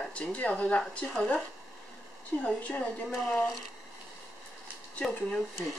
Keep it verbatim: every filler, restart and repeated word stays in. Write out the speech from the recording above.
整啲入去啦，之後咧，之後要將佢點樣啊？之後仲要其。